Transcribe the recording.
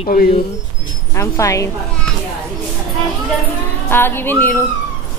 How are you? I'm fine. आ गई भी नीरू।